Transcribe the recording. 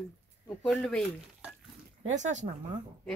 పొళ్ళు వెయ్యి. వేసేసినమ్మా.